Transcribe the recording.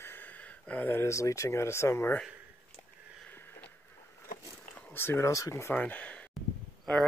That is leaching out of somewhere. We'll see what else we can find. All